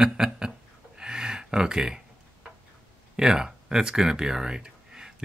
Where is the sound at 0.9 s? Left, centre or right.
Centre.